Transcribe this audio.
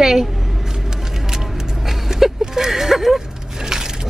Hey.